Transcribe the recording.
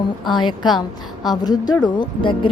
ఆ యొక్క ఆ వృద్ధుడు దగ్గర.